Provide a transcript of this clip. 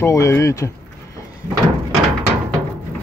Шел я, видите.